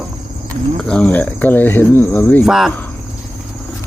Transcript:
นั่นแหละ ก็เลยเห็นว่าวิ่ง ฝาก